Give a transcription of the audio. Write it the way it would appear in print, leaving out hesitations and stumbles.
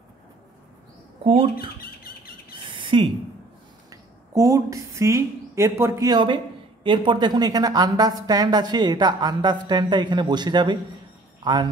Could she, could she. এরপর কি হবে? এরপর দেখুন এখানে আন্ডারস্ট্যান্ড আছে, এটা আন্ডারস্ট্যান্ডটা এখানে বসে যাবে।